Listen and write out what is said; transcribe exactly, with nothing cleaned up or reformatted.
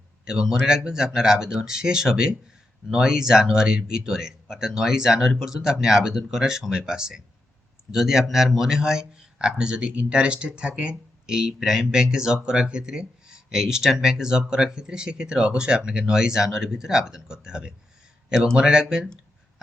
এবং মনে রাখবেন যে আপনার আবেদন শেষ হবে নয়ই জানুয়ারির ভিতরে, অর্থাৎ নয়ই জানুয়ারি পর্যন্ত আপনি আবেদন করার সময় পাচ্ছেন। যদি আপনার মনে হয় আপনি যদি ইন্টারেস্টেড থাকেন এই প্রাইম ব্যাংকে জব করার ক্ষেত্রে, এই ইস্টার্ন ব্যাংকে জব করার ক্ষেত্রে, সেক্ষেত্রে অবশ্যই আপনাকে নয়ই জানুয়ারির ভিতরে আবেদন করতে হবে। এবং মনে রাখবেন।